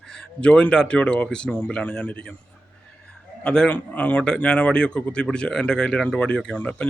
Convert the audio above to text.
Joint RTOയുടെ ഓഫീസിന് മുമ്പിലാണ് ഞാനിരിക്കുന്നത്. അദ്ദേഹം അങ്ങോട്ട്, ഞാൻ ആ വടിയൊക്കെ കുത്തിപ്പിടിച്ച്, എന്റെ കയ്യിൽ രണ്ട് വടിയൊക്കെ ഉണ്ട്. അപ്പം.